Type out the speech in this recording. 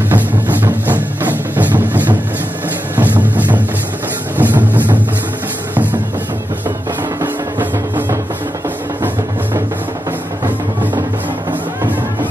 (no speech)